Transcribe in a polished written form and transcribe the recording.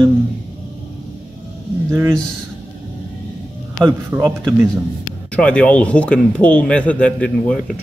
There is hope for optimism. Tried the old hook and pull method, that didn't work.